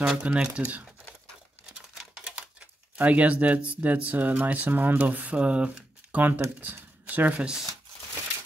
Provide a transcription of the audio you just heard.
Are connected. I guess that's a nice amount of contact surface.